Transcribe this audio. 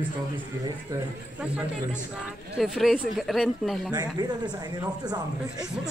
Dort ist die Hälfte Was hat er gesagt? Der Fräse Rentner Nein, weder das eine noch das andere.